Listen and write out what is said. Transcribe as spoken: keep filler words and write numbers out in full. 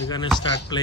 We're gonna start playing.